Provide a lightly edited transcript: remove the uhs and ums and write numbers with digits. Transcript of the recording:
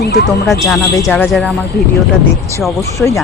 কিন্তু তোমরা জানাবে, যারা যারা আমার ভিডিওটা দেখছো অবশ্যই।